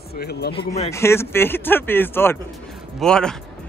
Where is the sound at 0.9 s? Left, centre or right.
Centre.